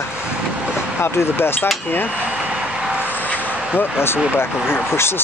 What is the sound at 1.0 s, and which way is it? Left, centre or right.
Speech, left.